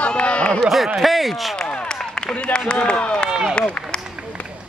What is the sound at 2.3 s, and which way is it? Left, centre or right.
Speech, left.